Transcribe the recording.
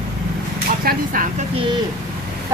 ออปชันที่ 3 ก็คือ